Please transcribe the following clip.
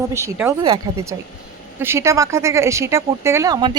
হবে সেটাও তো দেখাতে চাই। তো সেটা করতে গেলে আমাদের।